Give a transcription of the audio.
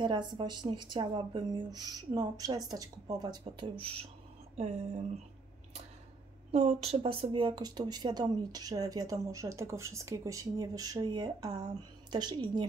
Teraz właśnie chciałabym już no, przestać kupować, bo to już no, trzeba sobie jakoś to uświadomić, że wiadomo, że tego wszystkiego się nie wyszyje, a też i nie